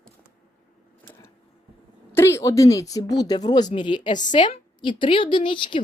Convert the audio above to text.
Три одиниці буде в розмірі SM і 3 одинички.